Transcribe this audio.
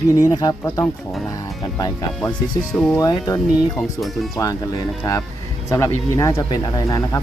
นี้นะครับก็ต้องขอลากันไปกับบอนสีสวยๆต้นนี้ของสวนคุณกวางกันเลยนะครับสำหรับ EP หน้าจะเป็นอะไรนั้นนะครับ